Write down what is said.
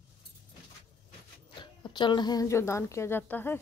अब चल रहे हैं जो दान किया जाता है।